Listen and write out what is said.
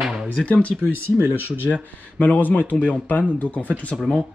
Ils étaient un petit peu ici, mais la chaudière malheureusement est tombée en panne. Donc en fait tout simplement,